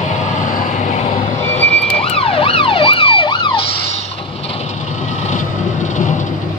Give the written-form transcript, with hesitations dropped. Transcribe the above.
(no speech)